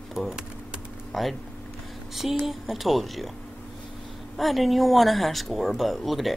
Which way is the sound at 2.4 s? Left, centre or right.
Centre.